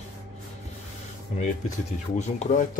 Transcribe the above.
Még egy picit így húzunk rajta.